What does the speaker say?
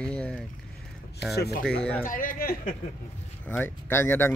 Một cái đấy, các anh đang.